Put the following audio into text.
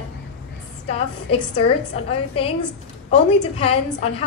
Stuff exerts on other things only depends on how